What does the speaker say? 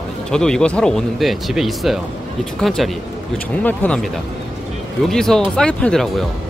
저도 이거 사러 오는데 집에 있어요. 이 두 칸짜리. 이거 정말 편합니다. 여기서 싸게 팔더라고요.